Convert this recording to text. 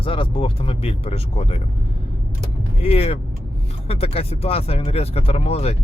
Зараз був автомобіль перешкодою. І така ситуація, він різко тормозить.